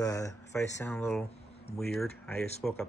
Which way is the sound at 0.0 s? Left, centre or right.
Centre.